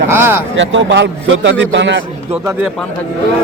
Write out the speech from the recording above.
হ্যাঁ। এত বাল জোতা দিয়ে পান খাইছি।